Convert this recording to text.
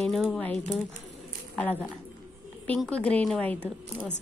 White అలాగా pink green white.